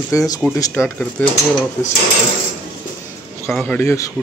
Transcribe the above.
हैं, scooty start करते हैं फिर ऑफिस चलते हैं। कहाँ खड़ी है स्कूटी?